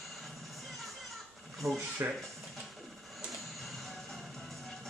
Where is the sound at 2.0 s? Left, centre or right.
Right.